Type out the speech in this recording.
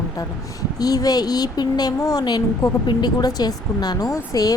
ఉంటాను. ఈ పిండేమో నేను ఇంకొక పిండి కూడా చేసుకున్నాను. సేమ్.